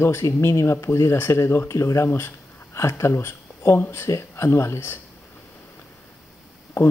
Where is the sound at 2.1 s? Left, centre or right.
Left.